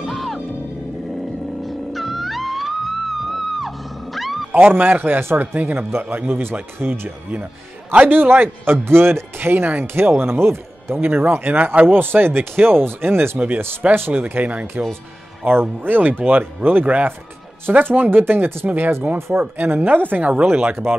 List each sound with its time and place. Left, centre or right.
0.0 s music: centre
1.9 s music: centre
4.5 s speech: right
8.1 s speech: right
11.5 s speech: right
14.3 s speech: right
15.4 s speech: right
19.5 s speech: right
20.6 s speech: right